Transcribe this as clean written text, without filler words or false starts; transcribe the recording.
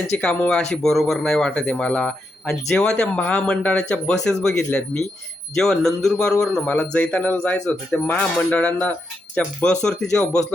त्यांची कामं अशी बरोबर नाही वाटत आहे मला. आणि जेव्हा त्या महामंडळाच्या बसेस बघितल्यात मी, जेव्हा नंदुरबारवरनं मला जैताण्याला जायचं होतं, त्या महामंडळांना त्या बसवरती जेव्हा बसलो.